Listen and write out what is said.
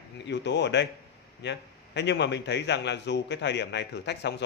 yếu tố ở đây nhé. Thế nhưng mà mình thấy rằng là dù cái thời điểm này thử thách sóng gió.